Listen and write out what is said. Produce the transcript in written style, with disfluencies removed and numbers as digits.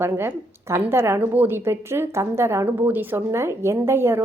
பாருங்க, கந்தர் அனுபூதி பெற்று கந்தர் அனுபூதி சொன்ன எந்தையரும்.